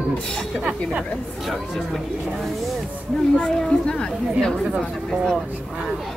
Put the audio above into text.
Make you nervous? No, he's just licking. No, he's not. His nose is Yeah, look at those on it. paws. Wow.